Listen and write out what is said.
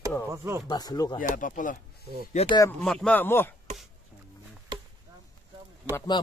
Buffalo. Buffalo ka. Ya, buffalo. Iade matma mo. Matma.